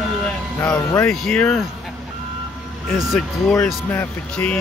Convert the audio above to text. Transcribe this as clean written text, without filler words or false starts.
Now right here is the glorious Mafeking.